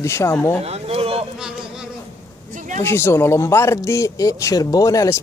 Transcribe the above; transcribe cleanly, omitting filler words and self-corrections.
Diciamo. Poi ci sono Lombardi e Cerbone alle